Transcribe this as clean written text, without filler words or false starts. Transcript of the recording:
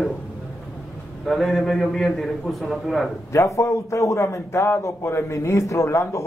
La ley de medio ambiente y recursos naturales. Ya fue usted juramentado por el ministro Orlando.